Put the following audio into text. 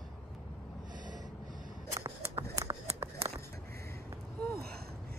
Oh.